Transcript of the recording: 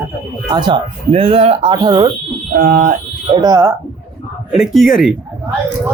আচ্ছা, 2018-র। এটা কি গাড়ি?